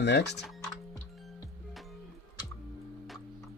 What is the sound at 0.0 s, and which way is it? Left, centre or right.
Speech, left.